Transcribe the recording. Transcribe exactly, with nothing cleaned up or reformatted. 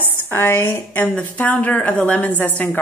I am the founder of the Lemon Zest and